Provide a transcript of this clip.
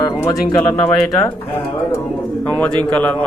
হোমোজিং colour না ভাই এটা? হোমোজিং কালার।